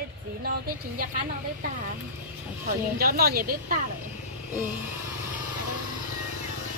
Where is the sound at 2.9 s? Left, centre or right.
Right.